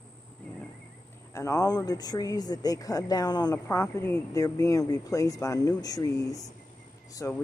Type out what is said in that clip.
Yeah. And all of the trees that they cut down on the property, they're being replaced by new trees. So